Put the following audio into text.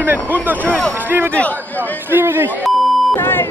Wunderschön, ich liebe dich. Ich liebe dich.